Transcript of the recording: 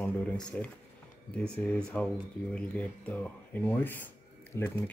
During sale. This is how you will get the invoice. Let me.